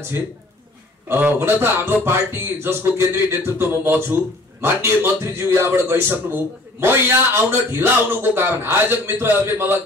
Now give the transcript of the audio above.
हुन त हाम्रो पार्टी जसको केन्द्रीय नेतृत्वमा म छु, माननीय मन्त्रीज्यू यहाँबाट गइसक्नुभयो। म यहाँ आउन ढिला आउनुको कारण आयोजक मित्रहरूले मलाई।